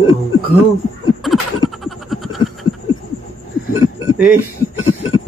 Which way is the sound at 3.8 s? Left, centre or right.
Left.